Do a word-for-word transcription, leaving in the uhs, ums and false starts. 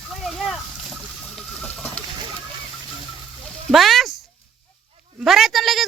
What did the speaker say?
बस भरायचं लगेच.